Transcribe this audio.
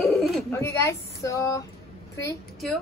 Okay guys, so 3, 2.